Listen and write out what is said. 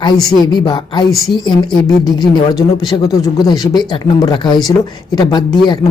ICAB বা ICMAB degree নেওয়ার জন্য পেশাগত যোগ্যতা হিসেবে 1 নম্বর রাখা হয়েছিল। এটা বাদ দিয়ে 1 নম্বর।